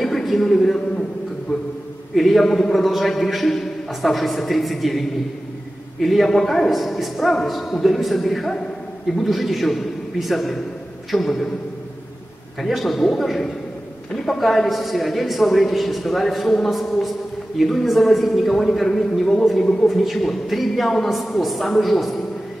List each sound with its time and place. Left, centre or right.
0.0 s a sound: centre
2.1 s a man's voice: centre
12.6 s a man's voice: centre
19.6 s a man's voice: centre
19.9 s a man's voice: centre